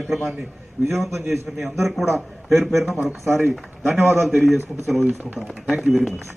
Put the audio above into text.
కార్యక్రమాన్ని విజయవంతం చేసిన మీ అందరికి కూడా పేరు పేరున మరొకసారి ధన్యవాదాలు తెలియజేసుకుంటూ సెలవు తీసుకుంటాము. Thank you very much.